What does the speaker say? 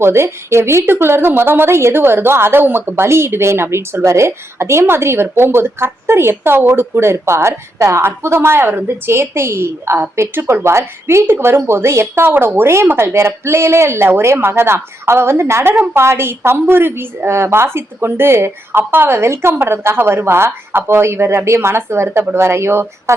போது என் வீட்டுக்குள்ள இருந்து முத முத எது வருதோ அதை உமக்கு பலியிடுவேன் அப்படின்னு சொல்வாரு. அதே மாதிரி இவர் போகும்போது கர்த்தர் யெப்தாவோடு கூட இருப்பார். அற்புதமாய் அவர் வந்து ஜெயத்தை பெற்றுக்கொள்வார். வீட்டுக்கு வரும்போது யெப்தாவோட ஒரே மகள், வேற பிள்ளைகளே இல்ல, ஒரே மகதான். அவ வந்து நடனம் பாடி தம்புரு வாசித்து கொண்டு அப்பாவை welcome பண்றதுக்காக வருவா. அப்போ இவர் அப்படியே மனசு வருத்தப்படுவார், ஐயோ.